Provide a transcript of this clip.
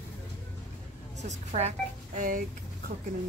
This is cracked egg cooking.